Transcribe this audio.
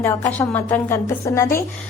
అవకాశం మాత్రం కనిపిస్తున్నది.